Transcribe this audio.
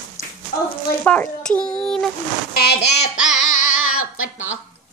14. Football.